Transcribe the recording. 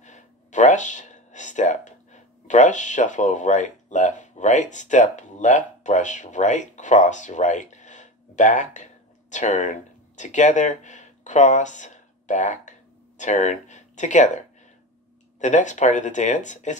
Brush, step, brush, shuffle, right, left, right, step, left, brush, right, cross, right, back, turn, together, cross, back, turn, together. The next part of the dance is